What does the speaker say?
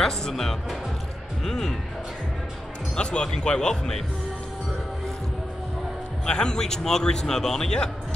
Grass in there. That's working quite well for me. I haven't reached Margarita Nirvana yet.